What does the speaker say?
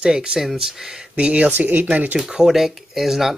Since the ALC 892 codec is not